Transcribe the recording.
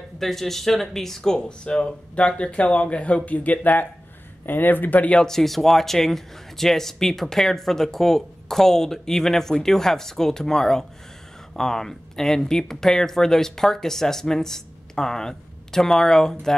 There just shouldn't be school. So, Dr. Kellogg, I hope you get that. And everybody else who's watching, just be prepared for the cold, even if we do have school tomorrow. And be prepared for those PARCC assessments tomorrow.